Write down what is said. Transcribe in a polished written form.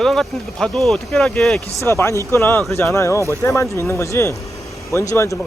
외관 같은 데도 봐도 특별하게 기스가 많이 있거나 그러지 않아요. 뭐 때만 좀 있는 거지 먼지만 좀.